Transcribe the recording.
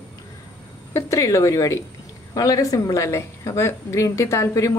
ഇത്രയുള്ള പരിപാടി, വളരെ സിമ്പിളല്ലേ. അപ്പോൾ ഗ്രീൻ ടീ താല്പര്യം.